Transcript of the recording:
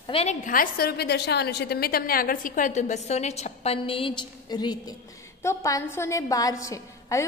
હવે એને ઘાત સ્વરૂપે દર્શાવવાનું છે, તો મેં તમને આગળ શીખવાડ્યું હતું 256ની જ રીતે. તો 512 છે. હવે.